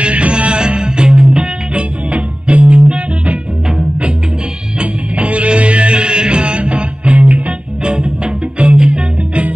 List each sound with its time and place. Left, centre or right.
0.0 s music: right
1.7 s music: right
5.1 s music: right
8.7 s music: centre